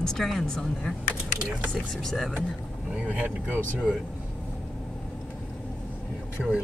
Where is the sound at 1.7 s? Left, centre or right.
Centre.